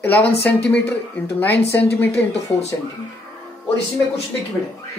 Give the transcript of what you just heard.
11 centimetre into 9 centimetre into 4 centimetre और इसी में कुछ लिक्विड है।